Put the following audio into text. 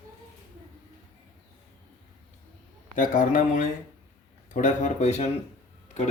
त्या कारणामुळे थोड्याफार पैशांकडे.